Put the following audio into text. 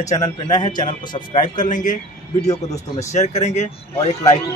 Channel पर नए हैं, चैनल को सब्सक्राइब कर लेंगे, वीडियो को दोस्तों में शेयर करेंगे और एक लाइक।